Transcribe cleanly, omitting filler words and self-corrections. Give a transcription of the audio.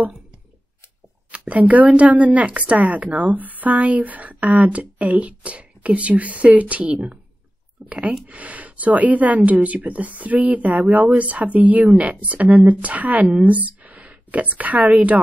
Then going down the next diagonal, 5 add 8 gives you 13. Okay, so what you then do is you put the 3 there. We always have the units, and then the tens gets carried on.